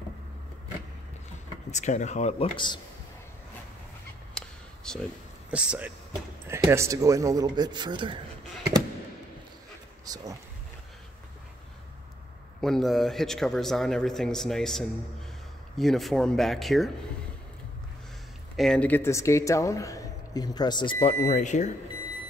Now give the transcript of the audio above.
That's kind of how it looks. So this side has to go in a little bit further. So when the hitch cover is on, everything's nice and uniform back here. And to get this gate down, you can press this button right here.